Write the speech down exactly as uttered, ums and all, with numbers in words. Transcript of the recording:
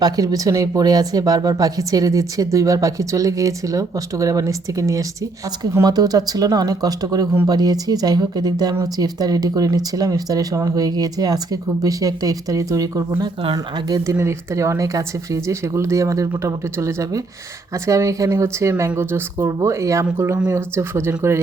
পাখির পিছনেই পড়ে আছে, বারবার পাখি ছেড়ে দিচ্ছে। দুইবার পাখি চলে গিয়েছিল, কষ্ট করে আবার নিচ থেকে নিয়ে এসেছি। আজকে ঘুমাতেও চাচ্ছিল না, অনেক কষ্ট করে ঘুম পাড়িয়েছি। যাই হোক, এদিক দিয়ে আমি হচ্ছে ইফতার রেডি করে নিচ্ছিলাম। ইফতারের সময় হয়ে গিয়েছে। আজকে খুব বেশি একটা ইফতারি তৈরি করব না, কারণ আগের দিনের ইফতারি অনেক আছে ফ্রিজে, সেগুলো দিয়ে আমাদের মোটামুটি চলে যাবে। আজকে আমি এখানে হচ্ছে ম্যাঙ্গো জুস করব। এই আমগুলো আমি হচ্ছে ফ্রোজেন করে।